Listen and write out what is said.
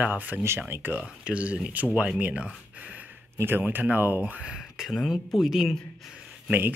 大家分享一个，就是你住外面啊，你可能会看到，可能不一定每一。